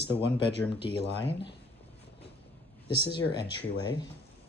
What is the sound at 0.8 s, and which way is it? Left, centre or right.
Speech, left.